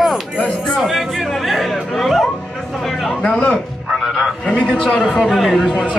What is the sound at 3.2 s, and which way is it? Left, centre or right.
Music, left.